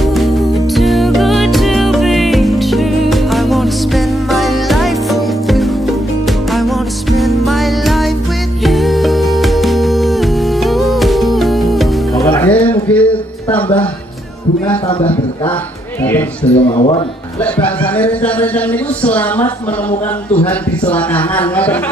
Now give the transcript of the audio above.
Too good to be true. I wanna spend my life with you. I wanna spend my life with you. Nggih, mugi tambah bungah, tambah berkah dhateng sedaya mawon. Lek bahasane rencang-rencang niku selamat menemukan Tuhan di selakangan ngoten.